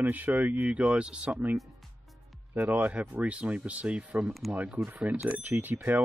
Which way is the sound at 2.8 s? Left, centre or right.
Right.